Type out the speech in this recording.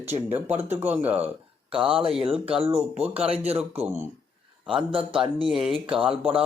வச்சுண்டு படுத்துக்கோங்க. காலையில் கல்லுப்பு கரைஞ்சிருக்கும். அந்த தண்ணியை கால்பட.